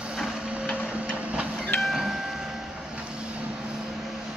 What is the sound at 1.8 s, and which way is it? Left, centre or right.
Printer, centre.